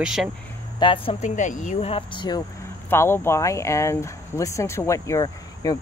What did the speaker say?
That's something that you have to follow by and listen to what your